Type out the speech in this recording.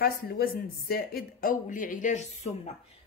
الوزن الزائد او لعلاج السمنة.